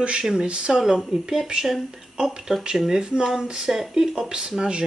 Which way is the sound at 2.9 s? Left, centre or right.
Right.